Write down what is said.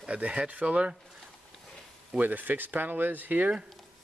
At the head filler, where the fixed panel is here.